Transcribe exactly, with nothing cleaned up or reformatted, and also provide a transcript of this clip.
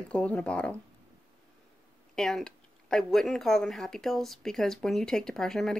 Gold in a bottle. And I wouldn't call them happy pills because when you take depression medication,